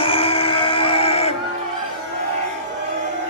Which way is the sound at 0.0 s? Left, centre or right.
Centre.